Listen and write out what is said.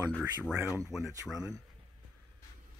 Wanders around when it's running.